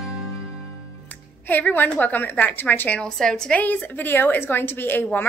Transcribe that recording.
Hey everyone, welcome back to my channel. So today's video is going to be a Walmart